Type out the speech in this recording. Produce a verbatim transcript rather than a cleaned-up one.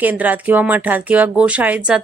केंद्रात किंवा मठात किंवा गोशाळेत जातो.